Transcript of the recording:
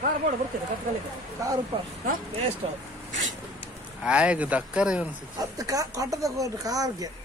ಆಯಗ ದಕ್ಕರೆ ಅನ್ಸುತ್ತೆ. ಕಾರ್ಗೆ.